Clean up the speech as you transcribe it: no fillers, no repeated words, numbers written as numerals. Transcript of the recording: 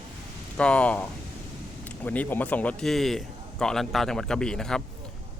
ก็ วันนี้ผมมาส่งรถที่เกาะลันตาจังหวัดกระบี่นะครับ